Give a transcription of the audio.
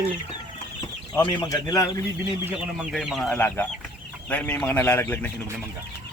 Oh, may mangga. Binibigyan ko ng mangga yung mga alaga. Dahil may mga nalalaglag na hinog na mangga.